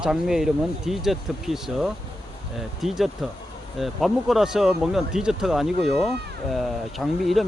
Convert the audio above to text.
장미의 이름은 디저트 피스, 디저트. 밥 먹고 나서 먹는 디저트가 아니고요. 장미 이름.